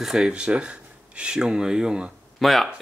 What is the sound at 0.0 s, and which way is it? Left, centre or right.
Speech, centre.